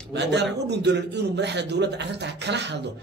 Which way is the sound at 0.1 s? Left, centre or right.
Right.